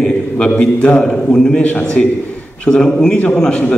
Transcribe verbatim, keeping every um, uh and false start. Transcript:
বা বিদ্যার উন্মেষ আছে, সুতরাং উনি যখন আশীর্বাদ।